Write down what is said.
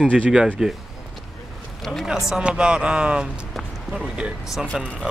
Did you guys get? Oh, we got some about, what do we get? Something.